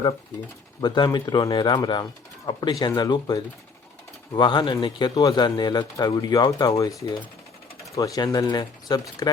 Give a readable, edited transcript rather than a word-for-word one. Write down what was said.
તરફથી બધા મિત્રોને રામ રામ. આપણી ચેનલ ઉપર વાહન અને ખેત ઓજારને લગતા વિડીયો આવતા હોય છે, તો ચેનલને સબસ્ક્રાઈબ.